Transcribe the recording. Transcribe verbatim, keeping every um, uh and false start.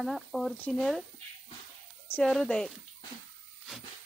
Original ചെറുതേൻ.